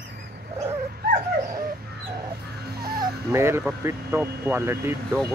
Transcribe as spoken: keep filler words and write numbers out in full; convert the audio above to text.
Male puppy top quality dog.